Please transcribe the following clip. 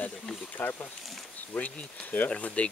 The Helicarpa ringing, Yeah. But when they